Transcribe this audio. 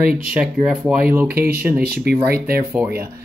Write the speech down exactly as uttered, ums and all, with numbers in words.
Check your F Y E location. They should be right there for you.